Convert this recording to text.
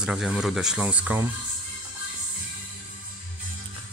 Pozdrawiam Rudę Śląską.